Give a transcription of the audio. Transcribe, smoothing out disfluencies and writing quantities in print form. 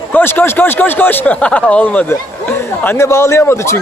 Koş koş koş koş koş. Olmadı. Anne bağlayamadı çünkü.